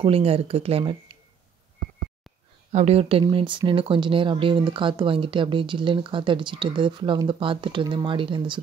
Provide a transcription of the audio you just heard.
கூலிங்காக இருக்குது கிளைமேட். அப்படியே ஒரு 10 மினிட்ஸ் நின்று கொஞ்ச நேரம் அப்படியே வந்து காற்று வாங்கிட்டு அப்படியே ஜில்லுன்னு காற்று அடிச்சிட்டு இருந்தது. ஃபுல்லாக வந்து பார்த்துட்டு இருந்தேன் மாடியிலேருந்து.